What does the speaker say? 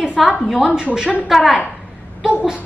के साथ यौन शोषण कराए तो।